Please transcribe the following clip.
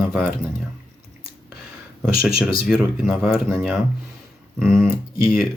Навернення. Лише через віру і навернення. І